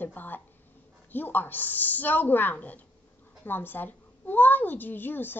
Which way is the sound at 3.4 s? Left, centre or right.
Left.